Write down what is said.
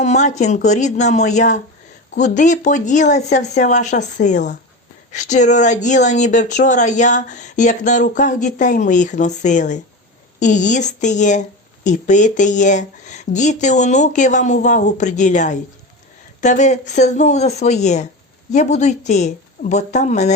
Матінко, рідна моя, куди поділася вся ваша сила? Щиро раділа, ніби вчора я, як на руках дітей моїх носили. І їсти є, і пити є, діти, онуки вам увагу приділяють. Та ви все знову за своє. Я буду йти, бо там мене.